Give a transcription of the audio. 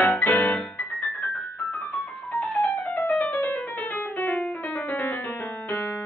(no speech)